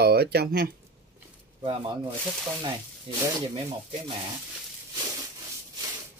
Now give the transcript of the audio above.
Ở trong ha. Và mọi người thích con này thì lên giùm em một cái mã.